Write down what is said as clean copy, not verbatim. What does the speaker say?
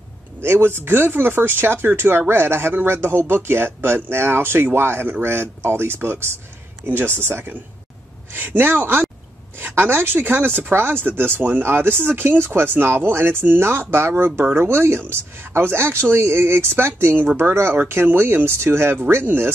It was good from the first chapter or two I read. I haven't read the whole book yet, but I'll show you why I haven't read all these books in just a second. Now, I'm actually kind of surprised at this one. This is a King's Quest novel, and it's not by Roberta Williams. I was actually expecting Roberta or Ken Williams to have written this.